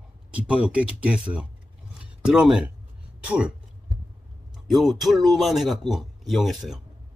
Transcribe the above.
깊어요. 꽤 깊게 했어요. 드러멜, 툴, 요 툴로만 해갖고 이용했어요.